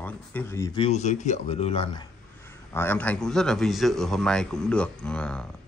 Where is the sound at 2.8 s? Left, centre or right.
Centre.